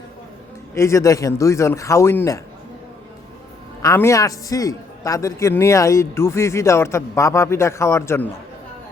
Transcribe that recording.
এই যে দেখেন দুইজন খাউইন না, আমি আসছি তাদেরকে নিয়ে এই ডুফি পিঠা অর্থাৎ বাবা পিঠা খাওয়ার জন্য।